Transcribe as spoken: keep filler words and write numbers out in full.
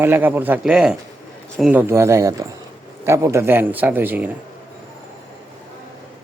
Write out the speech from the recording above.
ময়লা কাপড় থাকলে সুন্দর ধোয়া যায় তো। কাপড়টা দেন সাত হয়েছে কিনা।